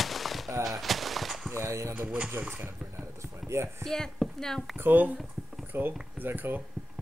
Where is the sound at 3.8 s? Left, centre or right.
Centre.